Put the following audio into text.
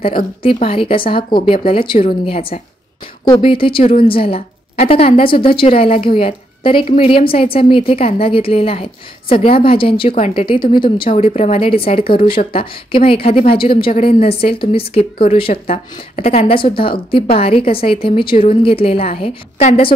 तर अगदी बारीक असा हा कोबी आपल्याला चिरून घ्यायचा आहे. कोबी इथे चिरून झाला. आता कांदासुद्धा चिरायला घेऊयात. तर एक मीडियम साईजचा मी इथे कांदा घेतलेला आहे. सगळ्या भाज्यांची क्वांटिटी तुम्ही तुमच्या आवडीप्रमाणे डिसाईड करू शकता किंवा एखादी भाजी तुमच्याकडे नसेल तुम्ही स्किप करू शकता. आता कांदासुद्धा अगदी बारीक असा इथे मी चिरून घेतलेला आहे. कांदा.